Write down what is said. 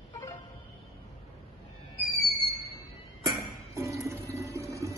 (no speech)